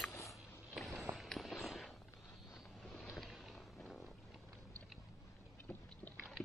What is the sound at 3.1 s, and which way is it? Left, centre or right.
Boat, centre.